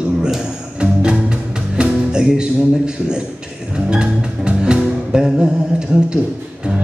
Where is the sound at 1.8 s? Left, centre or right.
Centre.